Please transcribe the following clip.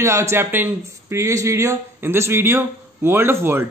Our chapter in previous video. In this video, World of Word.